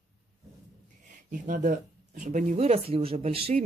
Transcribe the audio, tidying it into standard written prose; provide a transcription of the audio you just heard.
Их надо, чтобы они выросли уже большими.